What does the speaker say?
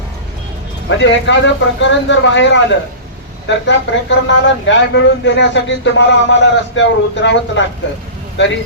म्हणजे एखादं प्रकरण जर बाहेर आलं तर त्या प्रकरणाला न्याय मिळवून देण्यासाठी तुम्हाला आम्हाला रस्त्यावर उतरावंच लागतं. तरी.